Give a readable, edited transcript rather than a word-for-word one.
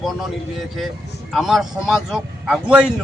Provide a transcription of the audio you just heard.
বৰ্ণ নিৰ্বিশেষে আমাৰ সমাজক আগুৱাই।